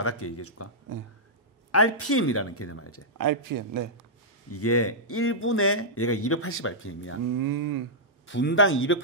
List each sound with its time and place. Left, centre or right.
0.0 s speech: left
1.7 s speech: left
3.2 s speech: right
4.5 s speech: left
7.3 s speech: right
8.3 s speech: left